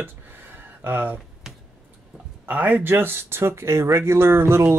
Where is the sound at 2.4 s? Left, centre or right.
Right.